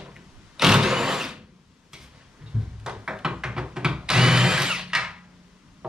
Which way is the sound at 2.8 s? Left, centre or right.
Centre.